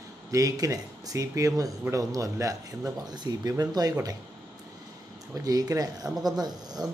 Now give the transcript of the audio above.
ജെയ്ക്കിനെ CPM ഇവിടെ ഒന്നുമല്ല എന്ന് പറഞ്ഞ് CPM എന്തോ ആയിക്കോട്ടെ, അപ്പോൾ ജെയ്ക്കിനെ നമുക്കൊന്ന്.